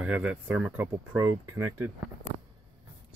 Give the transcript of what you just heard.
I have that thermocouple probe connected.